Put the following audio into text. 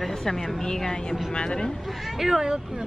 Gracias a mi amiga y a mi madre.